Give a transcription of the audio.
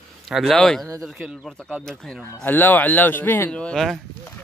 علاوي. ندرك البرتقال ب2.5. علاوي علاوي، إيش بيهن؟